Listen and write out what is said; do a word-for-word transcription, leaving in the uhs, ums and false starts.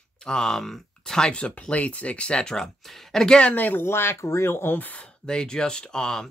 um, types of plates, et cetera. And again, they lack real oomph. They just, um,